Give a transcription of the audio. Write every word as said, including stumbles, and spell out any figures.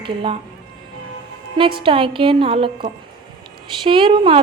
ಇಲ್ಲ. ನೆಕ್ಸ್ಟ್ ಆಯ್ಕೆ ನಾಲ್ಕು, ಷೇರು.